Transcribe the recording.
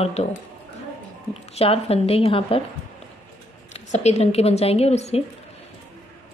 और 2, 4 फंदे यहाँ पर सफ़ेद रंग के बन जाएंगे और इससे।